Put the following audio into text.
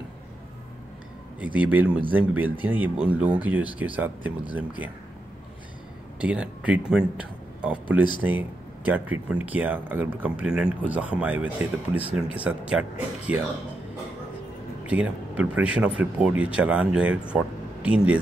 एक तो ये बेल मुलजिम की बेल थी ना, ये उन लोगों की जो इसके साथ थे मुलजिम के, ठीक है ना। Treatment of police ने क्या ट्रीटमेंट किया, अगर कंप्लेनेंट को ज़ख़म आए हुए थे तो पुलिस ने उनके साथ क्या ट्रीट किया, ठीक है ना। Preparation of report, ये चालान जो है 14 डेज।